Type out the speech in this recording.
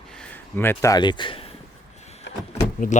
Металік. Будь